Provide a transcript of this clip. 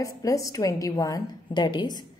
Plus 21, that is